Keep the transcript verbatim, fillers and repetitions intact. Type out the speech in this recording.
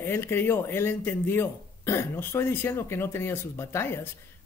Él creyó, él entendió. No estoy diciendo que no tenía sus batallas.